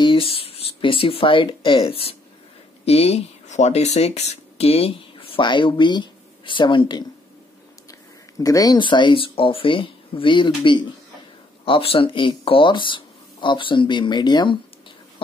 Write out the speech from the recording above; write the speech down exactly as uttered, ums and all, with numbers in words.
Is specified as A forty-six, K five B seventeen. Grain size of a will be option A coarse, option B medium,